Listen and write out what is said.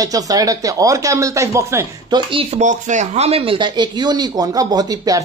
Side रखते हैं। और क्या मिलता है इस बॉक्स में, तो इस बॉक्स में हमें मिलता है एक यूनिकॉर्न का बहुत ही प्यारा।